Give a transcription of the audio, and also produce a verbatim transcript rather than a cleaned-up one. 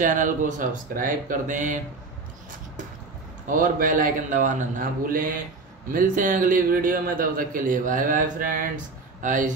Channel को subscribe कर दें और बेल आइकन दबाना ना भूलें। मिलते हैं अगली वीडियो में, तब तक के लिए bye bye friends. आई।